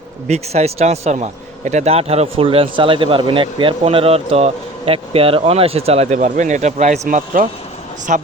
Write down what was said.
Big size transformer, এটাতে 18 full range চালাইতে পারবেন এক পেয়ার, 15 তো এক পেয়ার অনায়াসে চালাইতে পারবেন। এটা প্রাইস মাত্র।